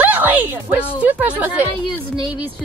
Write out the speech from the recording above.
Lily! Which toothbrush was it? I used Navy's.